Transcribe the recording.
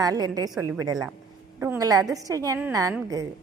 நாள் என்றே சொல்லிவிடலாம். உங்கள் அதிர்ஷ்ட எண் 4.